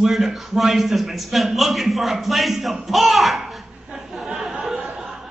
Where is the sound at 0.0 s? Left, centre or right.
Centre.